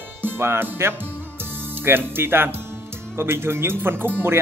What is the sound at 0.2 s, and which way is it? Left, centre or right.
Speech, right.